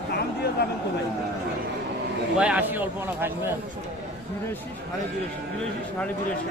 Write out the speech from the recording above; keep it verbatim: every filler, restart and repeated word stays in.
দাম দিয়ে যাবেন তো ভাই? ভাই, আশি অল্প না ভাঙবে। বিরাশি, সাড়ে বিরাশি, বিরাশি, সাড়ে বিরাশি।